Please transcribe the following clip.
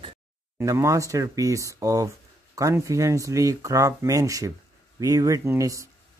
In the masterpiece of Confucian craftsmanship, we witness